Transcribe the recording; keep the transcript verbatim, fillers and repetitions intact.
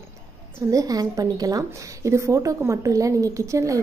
வந்து ஹேங் பண்ணிக்கலாம். இது ஃபோட்டோக்கு மட்டும் இல்லை, நீங்கள் கிச்சனில்.